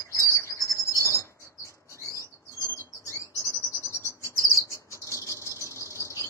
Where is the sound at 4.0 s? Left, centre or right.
Left.